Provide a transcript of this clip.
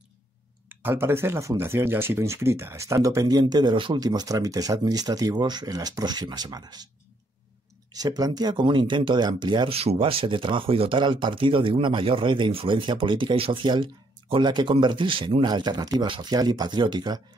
Al parecer, la fundación ya ha sido inscrita, estando pendiente de los últimos trámites administrativos en las próximas semanas. Se plantea como un intento de ampliar su base de trabajo y dotar al partido de una mayor red de influencia política y social con la que convertirse en una alternativa social y patriótica.